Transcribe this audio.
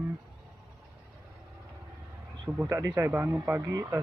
Subuh tadi saya bangun pagi.